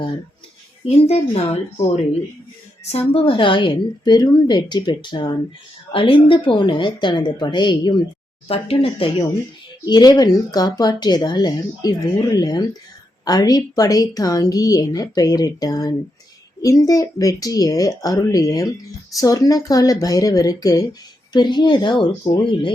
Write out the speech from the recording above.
இந்த நாள் போரில் சம்புவராயன் பெரும் வெற்றி பெற்றான். அழிந்து போன தனது படையையும் பட்டணத்தையும் இறைவன் காப்பாற்றியதால இவ்வூர்ல அழிப்படை தாங்கி என பெயரிட்டான். இந்த வெற்றியை அருளிய சொர்ணகால பைரவருக்கு பெரியதா ஒரு கோயிலை.